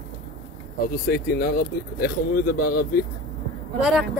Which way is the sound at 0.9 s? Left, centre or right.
Left.